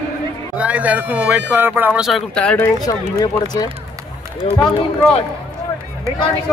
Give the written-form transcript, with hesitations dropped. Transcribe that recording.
Guys, এতক্ষণ wait করার পর আমরা সবাই খুব টায়ার্ড হয়ে গেছি, সব ঘুমিয়ে পড়েছে।